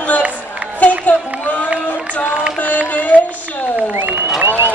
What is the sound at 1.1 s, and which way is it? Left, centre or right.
A woman's voice, left.